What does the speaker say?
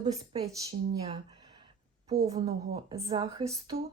Забезпечення повного захисту.